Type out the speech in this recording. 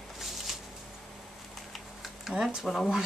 That's what I wanted.